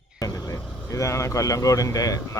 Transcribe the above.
കണ്ടില്ലേ, ഇതാണ് കൊല്ലങ്കോടിന്റെ.